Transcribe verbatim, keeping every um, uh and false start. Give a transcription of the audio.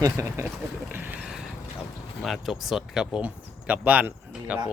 ครับมาจบสดครับผมกลับบ้านครับผม.